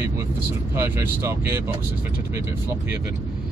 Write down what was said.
With the sort of Peugeot style gearboxes, they tend to be a bit floppier than